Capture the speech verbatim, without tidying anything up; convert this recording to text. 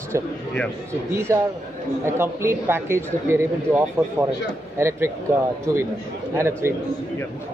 System. Yeah. So these are a complete package that we are able to offer for an electric uh, two-wheeler and a three-wheeler. Yeah.